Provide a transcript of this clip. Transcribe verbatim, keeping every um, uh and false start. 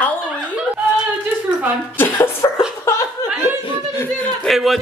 Halloween? Uh, just for fun. Just for fun. I always wanted to do that. Hey, what?